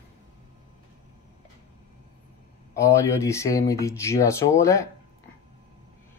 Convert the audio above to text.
Olio di semi di girasole.